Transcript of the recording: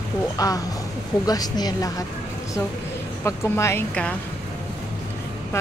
Hugas na yan lahat. So, pag kumain ka,